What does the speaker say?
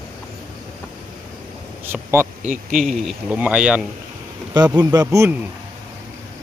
Spot iki lumayan babun-babun.